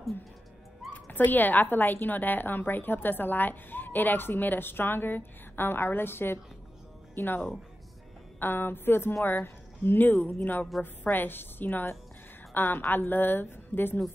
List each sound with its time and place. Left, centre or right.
0.9 s a woman's voice: left